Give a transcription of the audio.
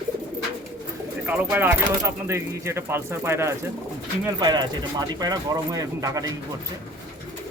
কালো পায়রা আগে হয়তো আপনাদের দেখিয়েছি, এটা পালসার পায়রা আছে, ফিমেল পায়রা আছে, এটা মাদি পায়রা গরম হয়ে এরকম ডাকাডাকি করছে।